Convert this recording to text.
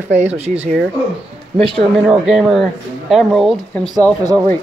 Face, but she's here. Mr. Mineral Gamer Emerald himself is over.